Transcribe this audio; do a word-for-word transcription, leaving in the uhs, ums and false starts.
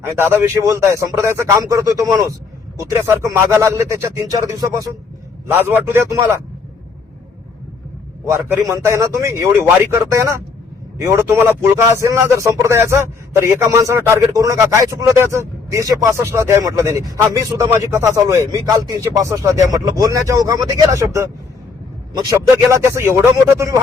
आणि दादाविषयी बोलताय, संप्रदायाचं काम करतोय तो माणूस. कुत्र्यासारखं मागा लागले त्याच्या तीन चार दिवसापासून. लाज वाटू द्या तुम्हाला. वारकरी म्हणताय ना तुम्ही, एवढी वारी करताय ना, एवढं तुम्हाला पुळका असेल ना जर संप्रदायाचा, तर एका माणसाला टार्गेट करू नका. काय चुकलं त्याचं? तीनशे पासष्ट अध्याय म्हटलं त्यांनी. हा, मी सुद्धा माझी कथा चालू आहे, मी काल तीनशे पासष्ट अध्याय म्हटलं, बोलण्याच्या ओघामध्ये गेला शब्द. मग शब्द गेला, त्याचं एवढं मोठं तुम्ही.